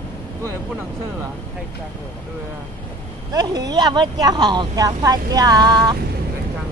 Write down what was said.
对，不能吃了，太脏了。对啊。这鱼也要食好，食歹食啊。太脏。